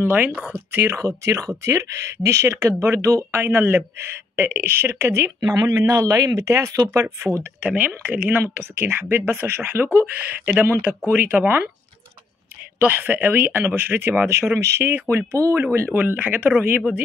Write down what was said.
Line خطير خطير خطير. دي شركة برضو اينا ليب، الشركة دي معمول منها ال line بتاع super food، تمام؟ خلينا متفقين. حبيت بس اشرح لكم ده منتج كوري طبعا، تحفة قوي. أنا بشرتي بعد شرم الشيخ وال pool والحاجات الرهيبة دي.